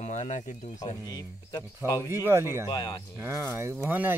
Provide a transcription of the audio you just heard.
जमाना के दूसर। फौजी, तो फौजी वाली आई। हाँ, वो ना।